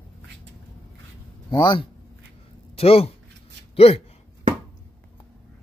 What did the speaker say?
1, 2, 3.